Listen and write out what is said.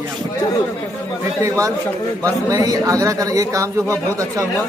फिर से एक बार बस मैं ही आग्रह कर, ये काम जो हुआ बहुत अच्छा हुआ।